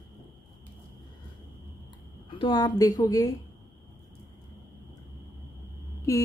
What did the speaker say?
तो आप देखोगे कि